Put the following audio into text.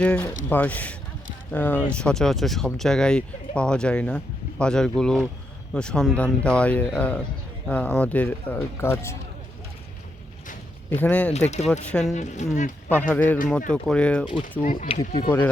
বাঁশ সচরাচর সব জায়গায় পাওয়া যায় না। বাজারগুলো সন্ধান দেওয়াই আমাদের কাজ। এখানে দেখতে পাচ্ছেন পাহাড়ের মতো করে উঁচু ঢিপি করে।